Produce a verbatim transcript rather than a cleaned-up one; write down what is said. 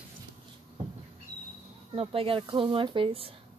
Nope, I gotta close my face.